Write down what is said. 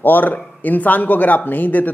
और इंसान को अगर आप नहीं देते।